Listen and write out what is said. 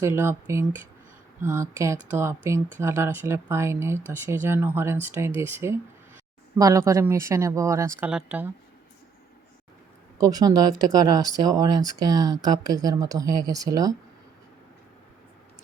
ছিল pink cake, তো pink colour আসলে পাইনি, তো সেই জন্য অরেঞ্জটাই দিয়েছি। ভালো করে মিশিয়ে নেব অরেঞ্জ কালারটা। খুব সুন্দর একটা কালার আসছে, অরেঞ্জ কাপ কেকের মতো হয়ে গেছিলো।